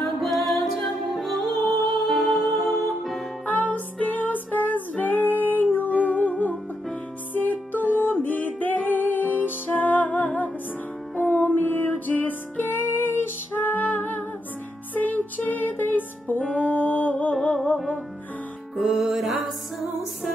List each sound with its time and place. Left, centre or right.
0.2 s music: centre
3.4 s music: left
12.8 s music: left
18.8 s music: centre